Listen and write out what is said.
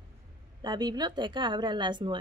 La biblioteca abre a las 9.